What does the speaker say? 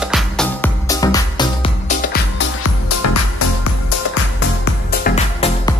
(no speech)